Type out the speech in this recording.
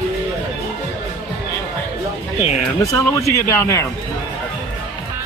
Yeah, Miss Ella, what'd you get down there?